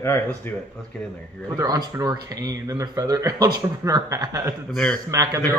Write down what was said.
All right, let's do it. Let's get in there. You ready? With their entrepreneur cane and their feather entrepreneur hat. And they're smacking their